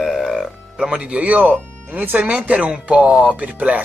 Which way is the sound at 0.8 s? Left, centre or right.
Centre.